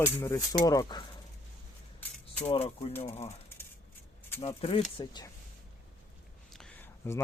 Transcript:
Розміри 40. 40 у нього на 30.